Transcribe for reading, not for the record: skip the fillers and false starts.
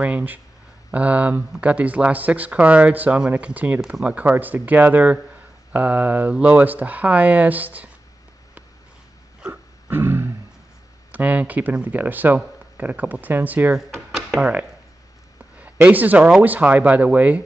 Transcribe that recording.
Range. Got these last 6 cards, so I'm going to continue to put my cards together, lowest to highest, and keeping them together. So got a couple tens here. All right. Aces are always high, by the way.